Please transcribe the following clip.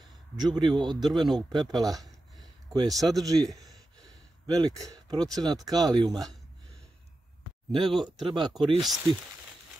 Đubrivo od drvenog pepela koje sadrži velik procenat kalijuma, nego treba koristiti.